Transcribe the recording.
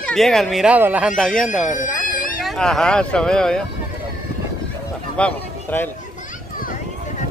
Bien admirado, las anda viendo, ¿verdad? Ajá, eso veo ya. Vamos, tráela.